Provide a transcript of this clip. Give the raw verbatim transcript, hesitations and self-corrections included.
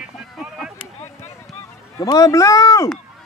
Come on, Blue!